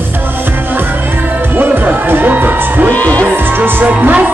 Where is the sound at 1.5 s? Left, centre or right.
Right.